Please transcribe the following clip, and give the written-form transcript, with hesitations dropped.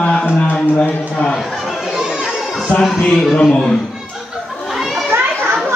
Kanang rei kha Santi Ramon.